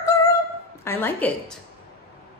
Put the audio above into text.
I like it.